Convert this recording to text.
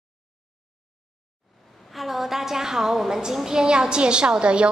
Hello，大家好，我们今天要介绍的优。